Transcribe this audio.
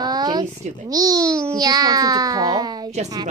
Jenny's stupid. He just wants him to call, just.